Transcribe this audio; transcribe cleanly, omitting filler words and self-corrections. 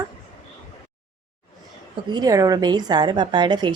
Okay, ഇനിയാണ് നമ്മുടെ main സാധനം, പപ്പായയുടെ.